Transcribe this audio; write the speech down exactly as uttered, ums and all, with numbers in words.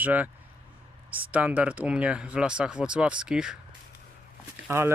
Że standard u mnie w lasach włocławskich, ale